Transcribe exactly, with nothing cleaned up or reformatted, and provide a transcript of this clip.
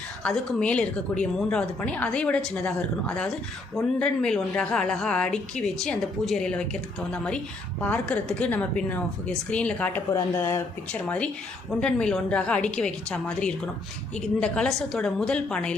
அதுக்கு மேலே இருக்கக்கூடிய மூன்றாவது பானை அதை விட சின்னதாக இருக்கணும். அதாவது ஒன்றன் மேல் ஒன்றாக அழகாக அடுக்கி வச்சு அந்த பூஜை அறையில் வைக்கிறதுக்கு தகுந்த மாதிரி பார்க்கறதுக்கு நம்ம பின்ன ஸ்க்ரீனில் காட்ட போகிற அந்த பிக்சர் மாதிரி ஒன்றன் மேல் ஒன்றாக அடுக்கி வைக்கிச்ச மாதிரி இருக்கணும். இந்த கலசத்தோட முதல் பானையில்.